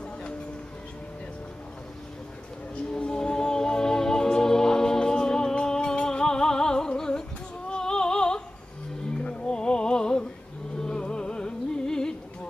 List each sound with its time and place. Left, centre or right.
2.7 s music: left
7.7 s opera: centre
9.2 s music: centre